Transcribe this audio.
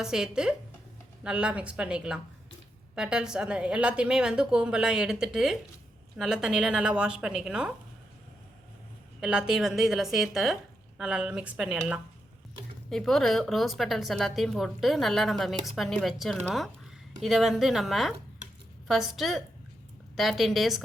சேர்த்து நல்லா மிக்ஸ் பண்ணிக்கலாம். பெட்டல்ஸ் அந்த எல்லாத்தையுமே வந்து கோம்பெல்லாம் எடுத்துட்டு நல்லா தண்ணியில் நல்லா வாஷ் பண்ணிக்கணும். எல்லாத்தையும் வந்து இதில் சேர்த்து நல்லா மிக்ஸ் பண்ணிடலாம். இப்போது ரோஸ் பெட்டல்ஸ் எல்லாத்தையும் போட்டு நல்லா நம்ம மிக்ஸ் பண்ணி வச்சிடணும். இதை வந்து நம்ம ஃபஸ்ட்டு 13 டேஸ்க்கு.